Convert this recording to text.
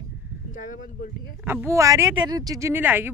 ज़्यादा मत बोल, ठीक है? अब वो आ रही है तेरी चीज़ नहीं लाएगी।